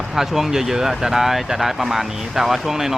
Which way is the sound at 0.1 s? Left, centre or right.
Centre.